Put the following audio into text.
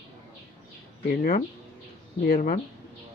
Union B এর মান।